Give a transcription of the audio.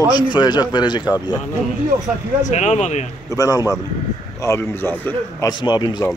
Konuşup soyacak verecek abiye. Sen almadın yani. Ben almadım. Abimiz aldı. Asım abimiz aldı.